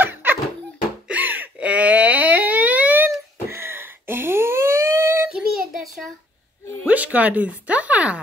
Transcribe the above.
And Give me a Dasha. Which card is that?